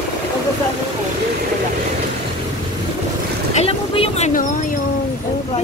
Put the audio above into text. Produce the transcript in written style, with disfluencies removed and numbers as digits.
Maganda sana yung oven, malaki. Alam mo ba yung ano, yung